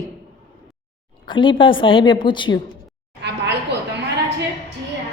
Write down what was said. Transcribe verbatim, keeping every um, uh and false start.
ખલીફા સાહેબે પૂછ્યું. આ બાળકો તમારા છે? જી.